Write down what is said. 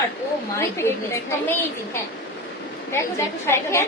Oh my goodness, amazing. হ্যাঁ, দেখো দেখো শাড়িটা।